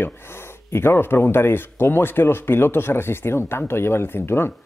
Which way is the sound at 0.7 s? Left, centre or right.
Left.